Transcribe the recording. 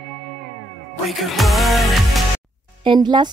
We could run. And last